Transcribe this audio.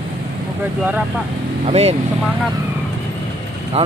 Semoga juara, Pak. Amin. Semangat.